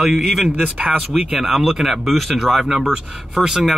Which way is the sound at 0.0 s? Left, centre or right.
Centre.